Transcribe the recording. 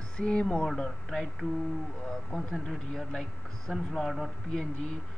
Same order, try to concentrate here, like sunflower.png.